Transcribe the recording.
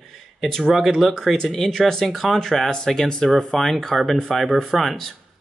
Its rugged look creates an interesting contrast against the refined carbon fiber front.